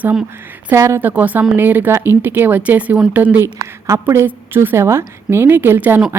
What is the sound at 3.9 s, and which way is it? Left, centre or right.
A woman's voice, right.